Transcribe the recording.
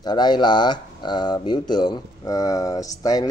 Ở đây là biểu tượng stainless.